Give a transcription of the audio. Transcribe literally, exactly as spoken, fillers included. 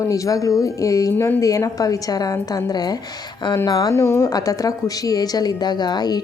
ನಿಜವಾಗ್ಲೂ ಇನ್ನೊಂದು ಏನಪ್ಪ ವಿಚಾರ ಅಂತ ಅಂದರೆ, ನಾನು ಹತ್ತತ್ರ ಖುಷಿ ಏಜಲ್ಲಿದ್ದಾಗ ಈ.